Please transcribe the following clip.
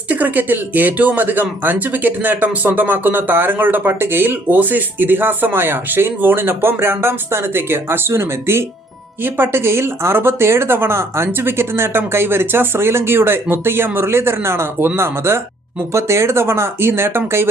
Test ക്രിക്കറ്റിൽ ഏറ്റവുമധികം 5 wicket നേട്ടം സ്വന്തമാക്കുന്ന താരങ്ങളുടെ പട്ടികയിൽ ഓസീസ് ഇതിഹാസമായ ഷെയ്ൻ വോണിനൊപ്പം രണ്ടാം സ്ഥാനത്തേക്ക് അശ്വിനുമെത്തി. ഈ പട്ടികയിൽ 67 തവണ 5 വിക്കറ്റ് നേട്ടം കൈവരിച്ച ശ്രീലങ്കയുടെ മുത്തയ്യ മുരളീധരനാണ് ഒന്നാമത്. 37 തവണ ഈ നേട്ടം.